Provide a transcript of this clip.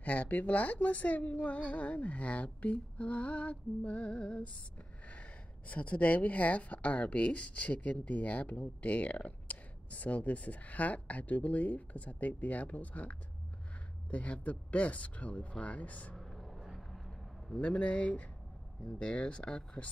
Happy Vlogmas, everyone. Happy Vlogmas. So today we have Arby's Chicken Diablo Dare. So this is hot, I do believe, because I think Diablo's hot. They have the best curly fries, lemonade, and there's our